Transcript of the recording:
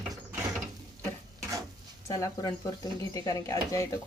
तर चला पुरण परतून घेते, कारण की आजी आहे तर.